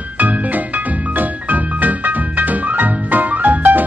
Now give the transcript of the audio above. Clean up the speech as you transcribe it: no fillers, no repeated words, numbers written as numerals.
(no speech)